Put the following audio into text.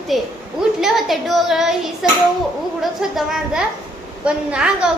ते उठले होते, डोळं ही सगळं उघडच होतं माझं, पण अंगावर.